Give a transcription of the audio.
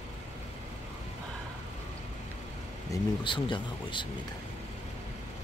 내밀고 성장하고 있습니다.